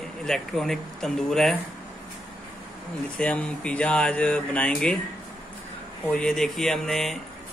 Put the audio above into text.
Electronic तंदूर है जिसे हम पिज़्ज़ा आज बनाएंगे। और ये देखिए हमने।